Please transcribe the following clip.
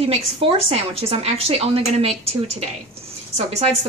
He makes 4 sandwiches. I'm actually only going to make 2 today. So besides the